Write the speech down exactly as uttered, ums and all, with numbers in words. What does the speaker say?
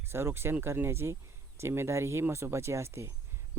संरक्षण करण्याची जिम्मेदारीही म्हसोबाची असते.